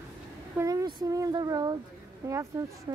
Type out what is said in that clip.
Whenever you see me in the road, you have to.